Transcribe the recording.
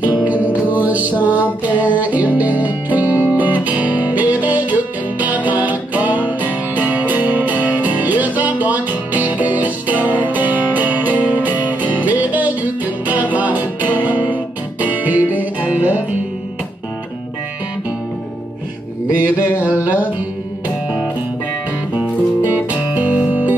You can do something in between. Baby, you can drive my car. Yes, I'm going to be a star. Baby, you can drive my car. Baby, I love you. Baby, I love you.